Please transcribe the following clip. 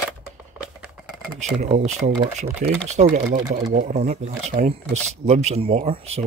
Make sure it all still works okay. It's still got a little bit of water on it, but that's fine. This lives in water, so